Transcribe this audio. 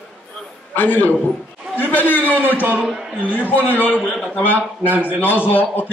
Anyị na-ekwu ibe niile unu chọrọ ili ife unu yọrọ wee bataba na nze na ọzọ.